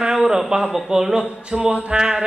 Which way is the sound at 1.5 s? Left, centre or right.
Right.